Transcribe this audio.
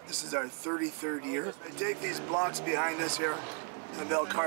This is our 33rd year. I take these blocks behind us here, and they'll carve.